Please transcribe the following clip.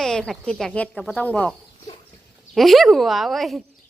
ย ผัดคิดอยากเฮ็ดก็บ่ต้องบอก หัวเว้ย.